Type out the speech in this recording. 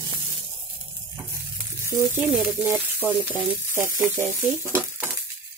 చూసి మీరు నేర్చుకోండి ఫ్రెండ్స్, ప్రాక్టీస్ చేసి.